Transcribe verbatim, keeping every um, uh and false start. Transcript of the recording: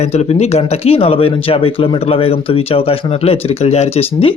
తెలిపింది. గంటకి నలభై నుంచి యాభై కిలోమీటర్ల వేగంతో వీచే అవకాశం ఉన్నట్లు హెచ్చరికలు జారీ చేసింది.